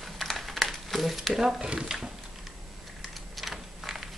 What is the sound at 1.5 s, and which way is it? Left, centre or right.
Speech, centre.